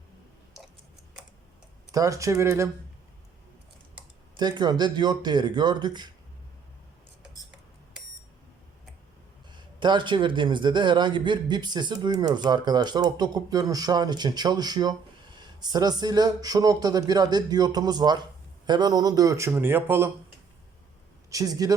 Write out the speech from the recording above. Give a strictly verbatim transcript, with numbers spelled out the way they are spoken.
Ters çevirelim. Tek yönde diyot değeri gördük. Ters çevirdiğimizde de herhangi bir bip sesi duymuyoruz arkadaşlar. Optokuplörümüz şu an için çalışıyor. Sırasıyla şu noktada bir adet diyotumuz var. Hemen onun da ölçümünü yapalım. Çizgili